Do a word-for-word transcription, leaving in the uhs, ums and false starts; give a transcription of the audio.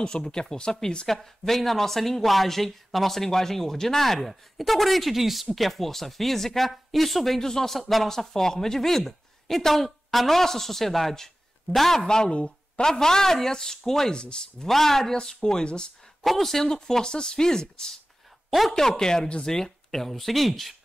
Sobre o que é força física vem da nossa linguagem, da nossa linguagem ordinária. Então, quando a gente diz o que é força física, isso vem dos nossa, da nossa forma de vida. Então, a nossa sociedade dá valor para várias coisas, várias coisas, como sendo forças físicas. O que eu quero dizer é o seguinte.